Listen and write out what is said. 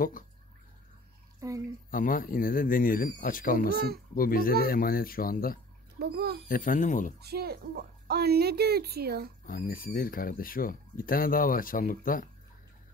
Tok. Aynen. Ama yine de deneyelim. Aç kalmasın. Bu bize bir emanet şu anda. Baba. Efendim oğlum? Anne de ötüyor. Annesi değil, kardeşi o. Bir tane daha var çamlıkta.